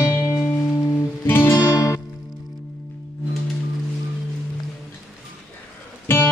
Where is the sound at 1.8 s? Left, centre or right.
Left.